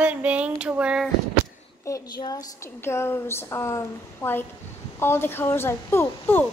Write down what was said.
It being to where it just goes like all the colors like boop, boop.